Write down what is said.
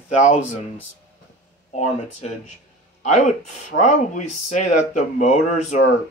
Thousands Armitage. I would probably say that the motors are